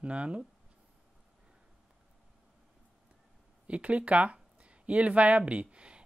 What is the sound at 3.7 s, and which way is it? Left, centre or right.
Speech, right.